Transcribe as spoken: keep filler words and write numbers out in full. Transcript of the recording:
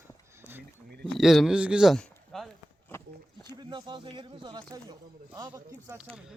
Yerimiz güzel. Yani iki binden fazla yerimiz var, açan yok. Aa bak kimse açamıyor.